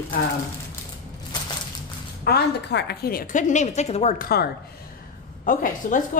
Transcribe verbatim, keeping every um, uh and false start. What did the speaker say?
Um, on the card. I can't, I couldn't even think of the word card. Okay, so let's go.